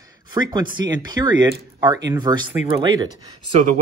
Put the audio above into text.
Frequency and period are inversely related. So the